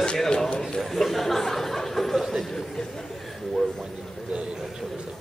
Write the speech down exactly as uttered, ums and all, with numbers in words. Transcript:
Get along. Or when the